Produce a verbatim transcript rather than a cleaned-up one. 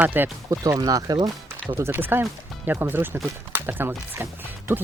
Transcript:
Кутом нахилу, то тут затискаємо, як вам зручно, тут так само затискаємо. Тут.